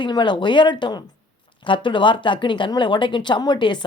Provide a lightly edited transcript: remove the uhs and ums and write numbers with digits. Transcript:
மேலே உயரட்டும். கர்த்தருடைய வார்த்தை அக்கினி கண்மலை உடைக்கும் சம்மட்டி.